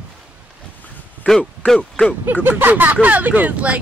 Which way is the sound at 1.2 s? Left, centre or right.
Centre.